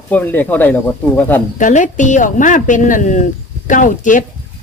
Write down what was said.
พวกมันเรียกเข้าได้แล้วประตูว่าซั่น ก็เลยตีออกมาเป็นนั่น97